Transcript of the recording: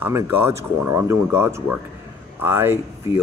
I'm in God's corner. I'm doing God's work. I feel.